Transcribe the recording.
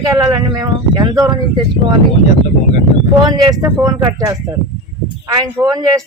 వెళ్ళాలండి మేము? ఎంత దూరం నుంచి తెచ్చుకోవాలి? ఫోన్ చేస్తే ఫోన్ కట్ చేస్తారు. ఆయన ఫోన్ చేస్తే.